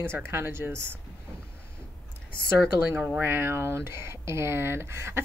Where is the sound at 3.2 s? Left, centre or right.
Right.